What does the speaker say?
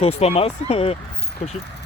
Toslamaz. Koşup.